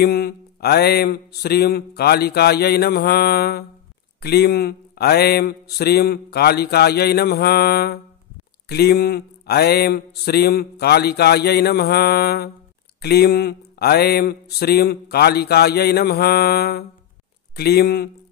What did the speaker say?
क्लीं ऐं श्रीं कालिकायै नमः। क्लीं ऐं श्रीं कालिकायै नमः। क्लीं ऐं श्रीं कालिकायै नमः। क्लीं ऐं श्रीं कालिकायै नमः। क्लीं।